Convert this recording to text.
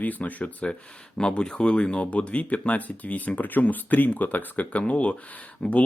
Звісно, що це, мабуть, хвилину або дві, 15,8, причому стрімко так скакануло. Було.